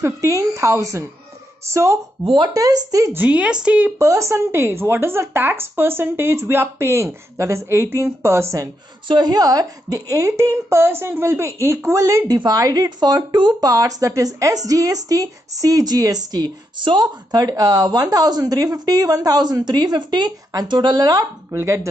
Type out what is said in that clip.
15,000. So what is the GST percentage? What is the tax percentage we are paying? That is 18%. So here the 18% will be equally divided for two parts, that is SGST, CGST. So 1,350, 1,350, and total it up, we'll get this.